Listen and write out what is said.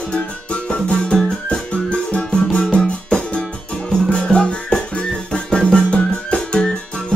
(no speech)